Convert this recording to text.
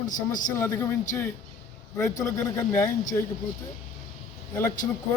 సమస్యలను అధిగమించి రైతులకు కనుక న్యాయం చేయకపోతే ఎలక్షన్.